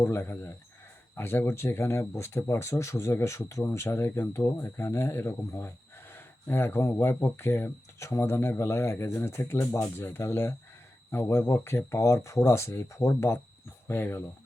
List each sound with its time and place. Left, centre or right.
0.0 s speech: left